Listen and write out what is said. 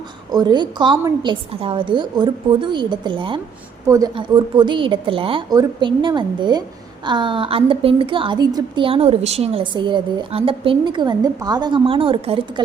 ஒரு common place, அதாவது ஒரு பொது இடத்துல ஒரு பெண்ணை வந்து அந்த பெண்ணுக்கு அதிருப்தியான ஒரு விஷயங்களை செய்கிறது, அந்த பெண்ணுக்கு வந்து பாதகமான ஒரு கருத்துக்களை.